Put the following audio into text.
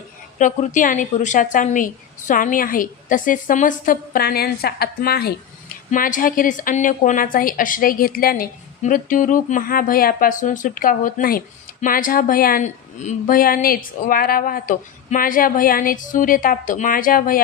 प्रकृती आणि पुरुषाचा मी स्वामी आहे, तसेच समस्त प्राण्यांचा आत्मा आहे. माझ्याखेरीज अन्य कोणाचाही आश्रय घेतल्याने मृत्युरूप महाभयापासून सुटका होत नाही. माझ्या भयानेच वारा वाहतो. माझ्या भयानेच सूर्य तापतो. माझ्या.